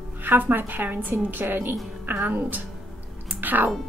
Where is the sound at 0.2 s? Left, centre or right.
Right.